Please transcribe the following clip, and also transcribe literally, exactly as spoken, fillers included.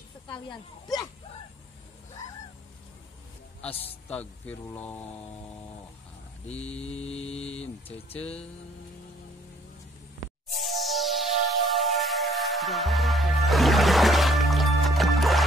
Sekalian. Astagfirullahaladzim, Cece.